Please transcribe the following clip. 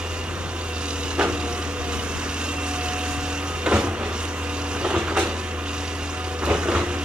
(no speech)